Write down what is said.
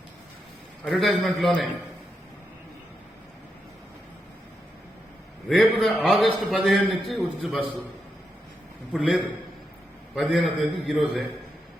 అడ్వర్టైజ్మెంట్లోనే రేపు ఆగస్టు 15 నుంచి ఉచిత బస్సు. ఇప్పుడు లేదు, 15వ తేదీ ఈరోజే.